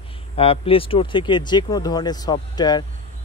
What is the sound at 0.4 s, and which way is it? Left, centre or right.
Speech, left.